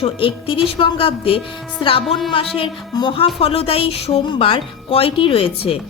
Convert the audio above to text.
31 বঙ্গাব্দে শ্রাবণ মাসের মহাফলদায়ী সোমবার কয়টি রয়েছে?